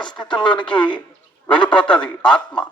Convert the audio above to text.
పరిస్థితుల్లోనికి వెళ్ళిపోతుంది ఆత్మ.